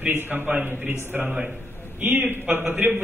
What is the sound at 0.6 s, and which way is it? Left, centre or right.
Speech, right.